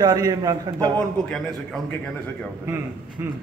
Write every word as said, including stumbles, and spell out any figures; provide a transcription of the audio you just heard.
जा रही है, इमरान खान जा वो उनको कहने से उनके कहने से क्या होता है?